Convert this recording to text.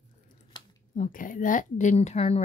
Okay, that didn't turn